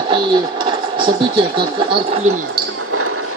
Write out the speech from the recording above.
Такие события, как арт-пленэр.